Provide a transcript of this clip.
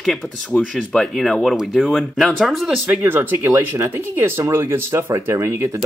Can't put the swooshes, but, you know, what are we doing? Now, in terms of this figure's articulation, I think you get some really good stuff right there, man. You get the